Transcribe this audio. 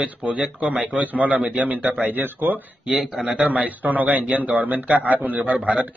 इस प्रोजेक्ट को micro small और मीडियम इंटरप्राइजेस को ये एक अनदर माइलस्टोन होगा इंडियन गवर्नमेंट का आत्मनिर्भर भारत।